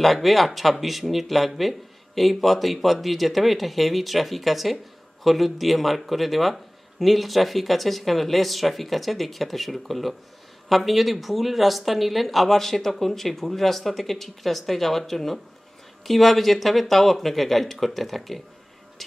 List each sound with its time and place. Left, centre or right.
0.0 s a man's voice: centre
19.0 s music: centre